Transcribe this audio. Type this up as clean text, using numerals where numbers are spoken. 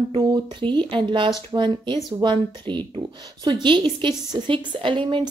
2 3 and last one is 1 3 2। So ये इसके 6 elements.